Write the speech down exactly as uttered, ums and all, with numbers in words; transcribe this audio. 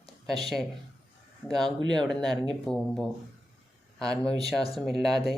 പക്ഷേ ഗാംഗുലി അവിടെ നിന്ന് ഇറങ്ങിപ്പോകുമ്പോൾ ആത്മവിശ്വാസമില്ലാതെ.